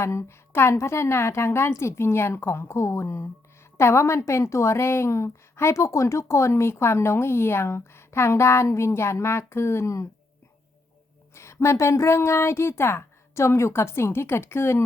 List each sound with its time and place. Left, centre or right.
0.0 s a woman's voice: left
11.3 s a woman's voice: left